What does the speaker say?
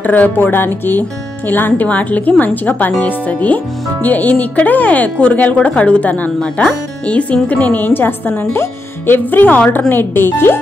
పోవడానికి ఇలాంటి వాటికి మంచిగా పనిచేస్తుంది. ఇక్కడే కూరగాయలు కూడా కడుగుతాను అనమాట. ఈ సింక్ నేను ఏం చేస్తానంటే ఎవ్రీ ఆల్టర్నేట్ డేకి.